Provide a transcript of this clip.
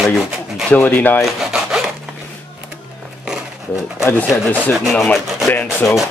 Your utility knife. But I just had this sitting on my bench, so.